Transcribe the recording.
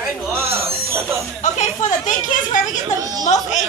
Okay, for the big kids, whoever get the most egg.